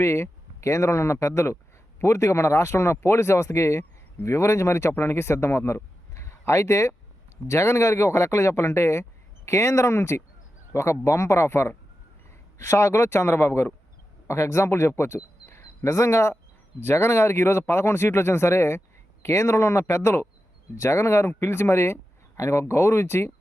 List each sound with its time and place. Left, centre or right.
0.0 s speech: left